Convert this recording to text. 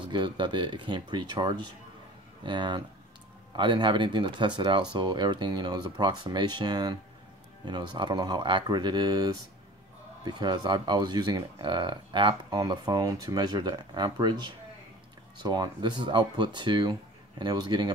Good that it came pre-charged, and I didn't have anything to test it out, so everything, you know, is approximation. You know, I don't know how accurate it is because I was using an app on the phone to measure the amperage. So on this is output 2, and it was getting